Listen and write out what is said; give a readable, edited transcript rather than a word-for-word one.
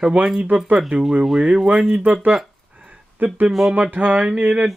ဝိုင်းကြီးပတ်ပတ်တူဝေဝေဝိုင်းကြီးပတ်ပတ်သစ်ပင်ပေါ်မှာထိုင်နေတဲ့။